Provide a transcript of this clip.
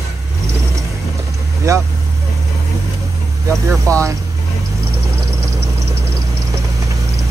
Yep. Yep, you're fine.